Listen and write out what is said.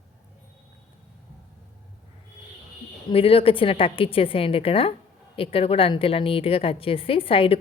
Middle ఒక చిన్న టక్ ఇచ్చేసేయండి. ఇక్కడ కూడా అంతే, ఇలా నీట్గా కట్ చేసి సైడ్.